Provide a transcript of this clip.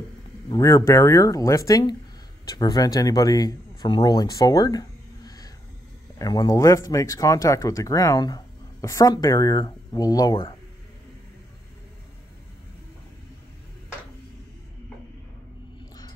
Rear barrier lifting to prevent anybody from rolling forward. And when the lift makes contact with the ground, the front barrier will lower.